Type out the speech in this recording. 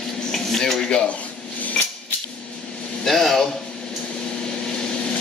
And there we go. Now,